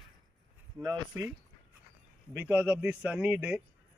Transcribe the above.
Now see, because of the sunny day,